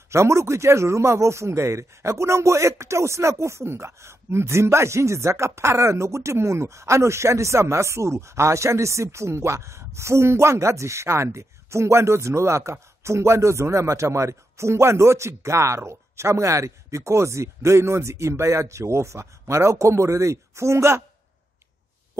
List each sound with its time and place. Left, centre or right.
0.1 s a man's voice: right